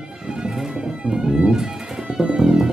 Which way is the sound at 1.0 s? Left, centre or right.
Centre.